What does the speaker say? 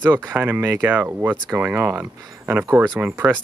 Still kind of make out what's going on. And of course, when pressed